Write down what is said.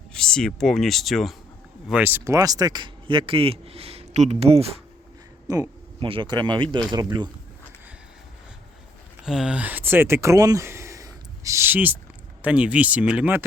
Всі повністю весь пластик, який тут був. Ну, може, окреме відео зроблю. Це текрон 6, та ні, 8 мм.